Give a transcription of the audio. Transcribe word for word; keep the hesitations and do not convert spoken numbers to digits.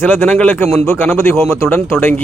சில தினங்களுக்கு முன்பு கணபதி ஹோமத்துடன் தொடங்கி.